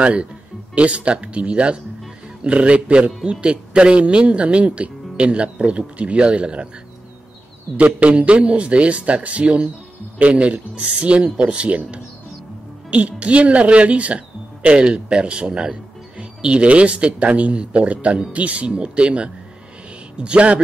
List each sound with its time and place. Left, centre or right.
0.0 s speech: right
7.7 s speech: right